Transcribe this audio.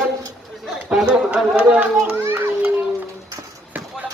Pasok ang kanyang.